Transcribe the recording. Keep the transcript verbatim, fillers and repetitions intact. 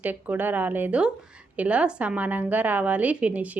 కూడా రాలేదు. ఇలా సమానంగా రావాలి ఫినిషింగ్.